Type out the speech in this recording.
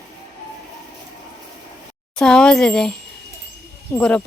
6 वाजले ते. गुरं.